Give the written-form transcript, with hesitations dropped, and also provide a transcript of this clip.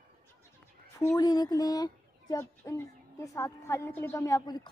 फूल ही निकले हैं, जब इनके साथ फल निकलेगा मैं आपको दिखा।